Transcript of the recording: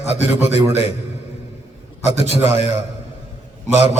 അതിരൂപതയുടെ അധ്യക്ഷനായ മാർ.